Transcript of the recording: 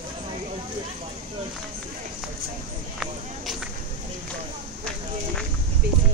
I'll do it like 30.